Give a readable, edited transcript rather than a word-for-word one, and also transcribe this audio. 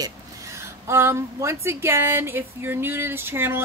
Once again, if you're new to this channel